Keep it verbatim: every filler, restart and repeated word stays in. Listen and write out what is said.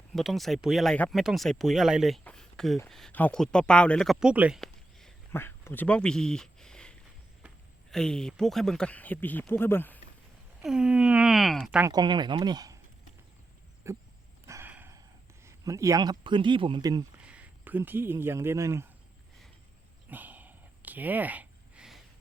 บ่ต้องใส่ปุ๋ยอะไรครับ ไม่ต้องใส่ปุ๋ยอะไรเลย คือเราขุดเปล่าๆเลยแล้วก็ปลูกเลย มาผมจะบอกวิธี ไอ้ปลูกให้เบิ่งก่อนเฮ็ดวิธีปลูกให้เบิ่ง อืมตั้งกล้องยังไงเนาะมันนี่ อึ๊บ มันเอียงครับพื้นที่ผมมันเป็น พื้นที่เอียงๆได้หน่อยนึง นี่โอเค